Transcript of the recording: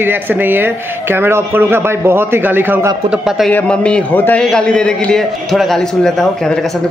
Reaction नहीं है, camera off करूंगा भाई, बहुत ही गाली खाऊंगा। आपको तो पता ही है मम्मी होता है गाली देने के लिए। थोड़ा गाली सुन लेता हूँ, कैमरे के सामने।